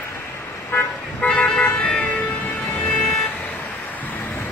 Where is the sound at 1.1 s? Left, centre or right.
Left.